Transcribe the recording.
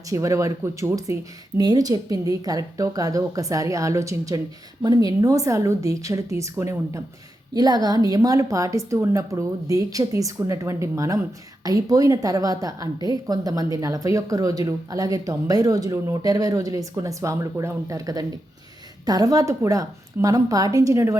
చివరి వరకు చూసి నేను చెప్పింది కరెక్టో కాదో ఒకసారి ఆలోచించండి. మనం ఎన్నోసార్లు దీక్షలు తీసుకునే ఉంటాం. ఇలాగా నియమాలు పాటిస్తూ ఉన్నప్పుడు దీక్ష తీసుకున్నటువంటి మనం అయిపోయిన తర్వాత, అంటే కొంతమంది 41 రోజులు, అలాగే 90 రోజులు, 120 రోజులు వేసుకున్న స్వాములు కూడా ఉంటారు కదండి. తర్వాత కూడా మనం పాటించినటువంటి